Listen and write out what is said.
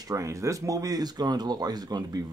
Strange. This movie is going to look like it's going to be